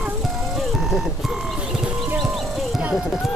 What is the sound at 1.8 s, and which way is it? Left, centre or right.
Clip-clop, right.